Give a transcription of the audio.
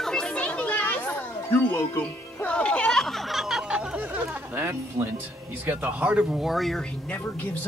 For saving us! You're welcome. That Flint, he's got the heart of a warrior. He never gives